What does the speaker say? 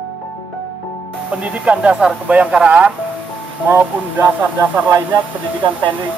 Pendidikan dasar kebhayangkaraan maupun dasar-dasar lainnya pendidikan TNI.